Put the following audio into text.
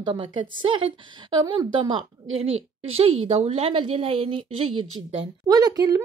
منظمة كتساعد، منظمة يعني جيدة والعمل ديالها يعني جيد جدا. ولكن.